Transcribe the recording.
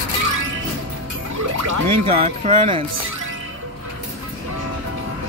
Meantime, credits.